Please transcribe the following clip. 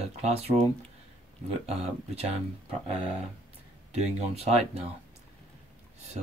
Classroom, which I'm doing on site now. So.